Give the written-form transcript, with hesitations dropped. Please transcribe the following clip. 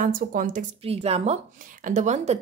Stands for context-free grammar, and the one that